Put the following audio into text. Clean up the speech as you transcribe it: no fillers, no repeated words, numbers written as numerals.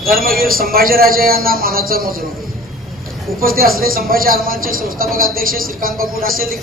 धर्मवीर संभाजीराजे यांना मानाचा मुजरा. उपस्थित असले संभाजी हनुमानचे संस्थापक अध्यक्ष श्रीकांत बापू असेल.